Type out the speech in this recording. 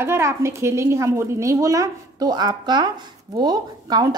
अगर आपने खेलेंगे हम होली नहीं बोला तो आपका वो काउंट।